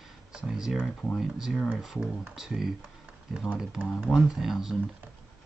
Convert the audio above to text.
So 0.042 divided by 1,000.